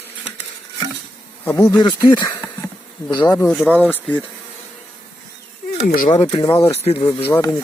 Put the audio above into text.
А був би розплід, бджола би годувала розплід. Бджола би пильнувала розплід, бо бджола би.